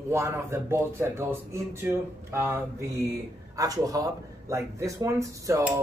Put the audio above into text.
One of the bolts that goes into the actual hub, like this one. So